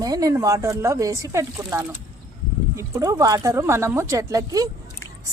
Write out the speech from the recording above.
నేను వాటర్లో వేసి పెట్టుకున్నాను. ఇప్పుడు వాటరు మనము చెట్లకి.